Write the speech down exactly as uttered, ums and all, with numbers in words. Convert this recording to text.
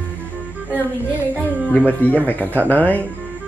Bây giờ mình sẽ lấy tay mình. Nhưng mà tí em phải cẩn thận đấy.